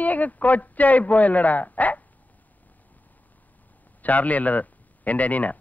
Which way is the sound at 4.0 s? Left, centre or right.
Left.